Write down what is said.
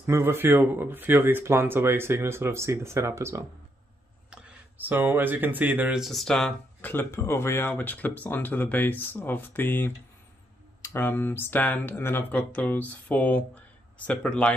Move a few of these plants away so you can sort of see the setup as well. So as you can see, there is just a clip over here which clips onto the base of the stand, and then I've got those four separate lights.